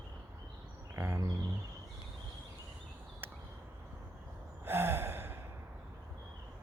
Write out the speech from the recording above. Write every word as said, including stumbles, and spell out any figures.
Um,